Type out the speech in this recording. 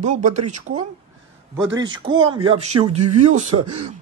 Был бодрячком. Бодрячком, я вообще удивился.